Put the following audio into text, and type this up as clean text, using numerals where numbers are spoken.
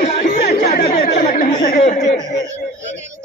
सूरज ज्यादा देर चमक नहीं सके।